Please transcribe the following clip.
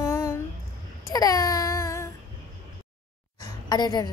டடா! அடடட.